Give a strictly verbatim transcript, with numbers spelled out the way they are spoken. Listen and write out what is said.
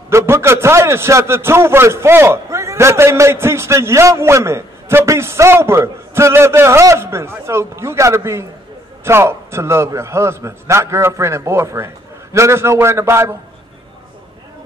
The book of Titus chapter two verse four. That they may teach the young women to be sober, to love their husbands. So you got to be taught to love your husbands, not girlfriend and boyfriend. You know there's nowhere in the Bible.